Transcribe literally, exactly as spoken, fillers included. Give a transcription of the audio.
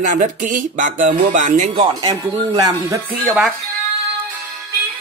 Làm rất kỹ, bác uh, mua bán nhanh gọn, em cũng làm rất kỹ cho bác.